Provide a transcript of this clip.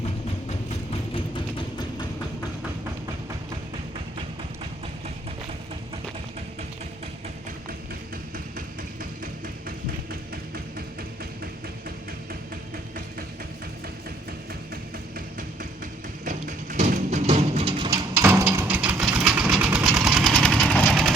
(no speech)